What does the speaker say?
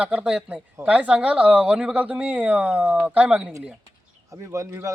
नाकारता येत नाही. काय सांगाल, वन विभागाला तुम्ही काय मागणी केली आहे? आम्ही वन विभाग.